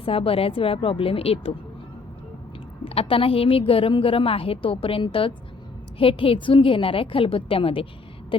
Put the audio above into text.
असा बऱ्याच वेळा प्रॉब्लेम येतो. आता ना हे मी गरम गरम आहे तोपर्यंतच हे ठेचून घेणार आहे खलबत्त्यामध्ये. तर.